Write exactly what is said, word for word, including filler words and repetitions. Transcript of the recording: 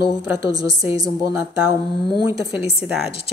Novo para todos vocês, um bom Natal, muita felicidade.